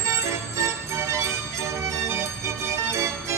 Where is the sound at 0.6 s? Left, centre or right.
Right.